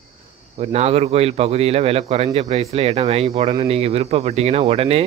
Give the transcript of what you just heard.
ஒரு நாகர்கோயில் பகுதியில் விலை குறைஞ்ச ப்ரைஸில் இடம் வாங்கி போடணும்னு நீங்கள் விருப்பப்பட்டீங்கன்னா உடனே.